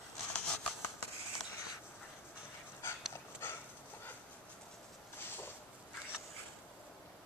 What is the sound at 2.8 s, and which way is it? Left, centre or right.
Dog, left.